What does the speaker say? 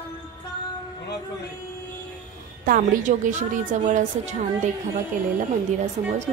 तांबडी जोगेश्वरीजवळ असं छान देखावा केलेला मंदिरासमोर.